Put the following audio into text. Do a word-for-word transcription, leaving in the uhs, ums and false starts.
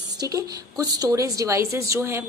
ठीक है, कुछ स्टोरेज डिवाइसेस जो हैं।